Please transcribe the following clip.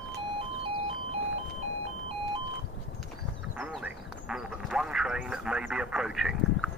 Warning, more than one train may be approaching.